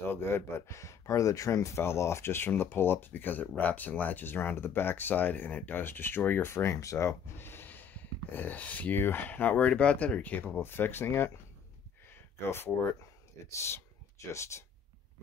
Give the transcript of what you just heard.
Still good, but part of the trim fell off just from the pull-ups because it wraps and latches around to the backside, and it does destroy your frame. So if you're not worried about that or you're capable of fixing it, go for it. It's just